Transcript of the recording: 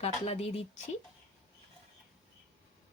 কাতলা দিয়ে দিচ্ছি।